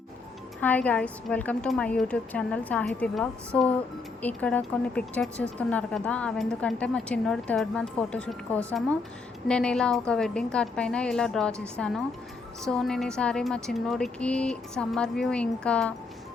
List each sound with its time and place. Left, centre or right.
0.6 s speech: centre
12.6 s speech: centre